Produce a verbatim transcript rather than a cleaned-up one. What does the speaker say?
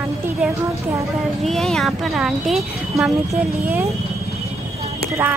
Aunty देखो क्या कर रही है यहाँ पर। आंटी मम्मी के लिए पूरा।